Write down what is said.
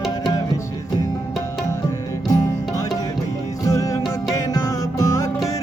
रविश जिंदा है। आज भी जुल्म के नापाक।